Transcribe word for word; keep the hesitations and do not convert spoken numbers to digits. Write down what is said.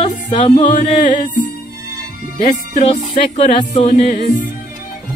Amores, destrocé corazones.